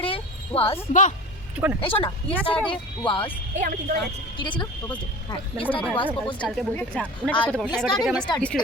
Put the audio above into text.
ওয়াজ বাহ, চুপ কর না। এই শোন না, ইয়েস্টারডে ওয়াজ এই আমরা তিনতলায় যাচ্ছি। কি ছিল? Propose day. হ্যাঁ, yesterday was propose day. কালকে বলতে আর yesterday।